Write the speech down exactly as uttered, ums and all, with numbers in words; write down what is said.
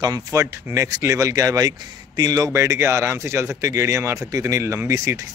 Comfort next level क्या है bike, तीन लोग बैठ के आराम से चल सकते हो, गेड़ियाँ मार सकते हो, इतनी लंबी सीट।